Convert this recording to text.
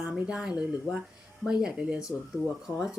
ไม่ได้เลยหรือว่าไม่อยากจะเรียนส่วนตัวคอร์ส